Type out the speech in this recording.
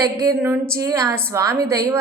దగ్గర నుంచి ఆ స్వామి దయ.